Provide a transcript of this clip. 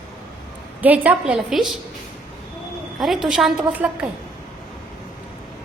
घ्यायचं आपल्याला फिश. अरे, तू शांत बसला का काय?